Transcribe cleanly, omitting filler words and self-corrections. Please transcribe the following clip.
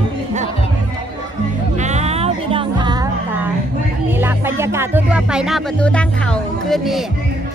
อ้าว พี่น้องคะ ค่ะ นี่ละบรรยากาศทั่วๆ ไปหน้าประตูทางเข้าคืนนี้